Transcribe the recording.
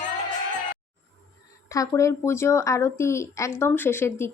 ঠাকুরের পুজো আরতি একদম শেষের দিকে।